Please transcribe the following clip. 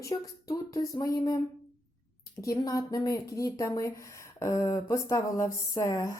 Тут з моїми кімнатними квітами. Поставила все.